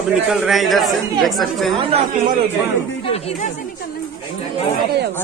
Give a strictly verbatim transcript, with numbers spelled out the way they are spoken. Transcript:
निकल रहे हैं इधर से, देख सकते हैं। इधर से निकलना है।